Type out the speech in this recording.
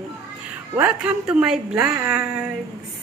Welcome to my vlogs!